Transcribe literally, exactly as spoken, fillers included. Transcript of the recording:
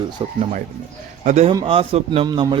സ്വപ്നമായിരുന്നു. അദ്ദേഹം ആ സ്വപ്നം നമ്മൾ.